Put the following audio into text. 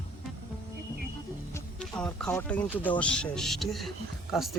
আমার খাবারটা কিন্তু দেওয়া শেষ, ঠিক আছে? কাছ।